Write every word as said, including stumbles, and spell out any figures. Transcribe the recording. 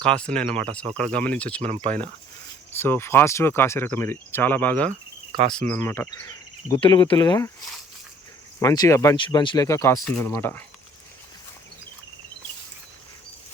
కాస్తున్నాయి అన్నమాట. సో అక్కడ గమనించవచ్చు మనం పైన. సో ఫాస్ట్గా కాసే రకం ఇది, చాలా బాగా కాస్తుంది అనమాట. గుత్తులు గుత్తులుగా మంచిగా బంచ్ బంచ్ లేక కాస్తుంది అనమాట.